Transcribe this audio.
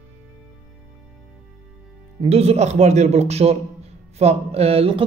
ندوزو الأخبار ديال بلقشور. فنقدروا.